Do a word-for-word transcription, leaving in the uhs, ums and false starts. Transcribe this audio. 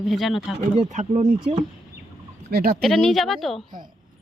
ভেজানো থাকলো। এই যে থাকলো নিচে, এটা এটা নিয়ে যাবা তো? হ্যাঁ।